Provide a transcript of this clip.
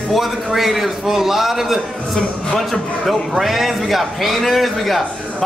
For the creatives, for a lot of some bunch of dope brands. We got painters, we got